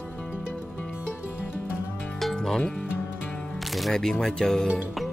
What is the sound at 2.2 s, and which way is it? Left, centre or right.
Music, centre.